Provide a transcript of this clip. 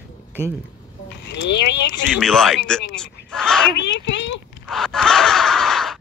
King. Seriously? See me like this. Seriously?